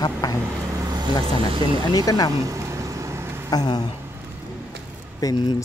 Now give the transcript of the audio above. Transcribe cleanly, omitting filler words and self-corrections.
ไป ลักษณะเช่นนี้ อันนี้ก็นำ เป็น